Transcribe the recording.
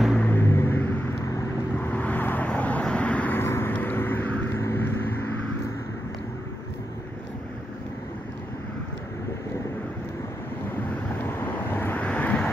(no speech)